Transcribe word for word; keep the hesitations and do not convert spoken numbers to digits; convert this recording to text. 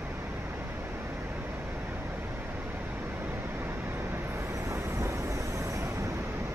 (no speech)